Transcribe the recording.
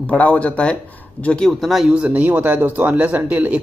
बड़ा हो जाता है, जो कि उतना यूज़ नहीं होता है दोस्तों, अनलेस अनटिल।